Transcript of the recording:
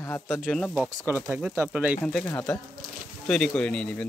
হাতার জন্য বক্স করা থাকবে, তো আপনারা এখান থেকে হাতা তৈরি করে নিয়ে নেবেন।